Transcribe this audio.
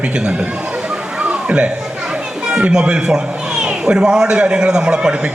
പഠിപ്പിക്കുന്നുണ്ട്, അല്ലേ? ഈ മൊബൈൽ ഫോൺ ഒരുപാട് കാര്യങ്ങൾ നമ്മളെ പഠിപ്പിക്കും.